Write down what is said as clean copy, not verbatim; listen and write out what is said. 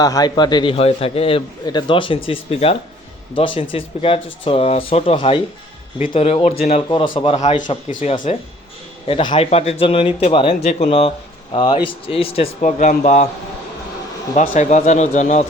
High পার্টেরই হয়ে থাকে। এটা 10 inch speaker, 10 inch speaker, ছোটো হাই, ভিতরে original crossover high সব কিছুই আছে। এটা হাই পার্টির জন্য নিতে পারেন, যে কোনো স্টেজ প্রোগ্রাম বা বাসায় বাজানোর জন্য।